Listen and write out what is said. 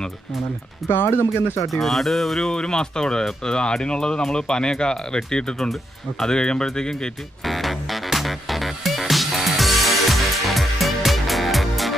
ആണല്ലേ? ഇപ്പൊ ആട് നമുക്ക് എന്നാ സ്റ്റാർട്ട് ചെയ്യും? ആട് ഒരു മാസത്തോടെ. ആടിനുള്ളത് നമ്മൾ പനയൊക്കെ വെട്ടിയിട്ടിട്ടുണ്ട്. അത് കഴിയുമ്പോഴത്തേക്കും കയറ്റി.